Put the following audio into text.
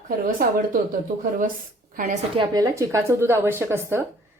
खरवस आवडतो तर तो खरवस खाण्यासाठी आपल्याला चिकाचं दूध आवश्यक असतं.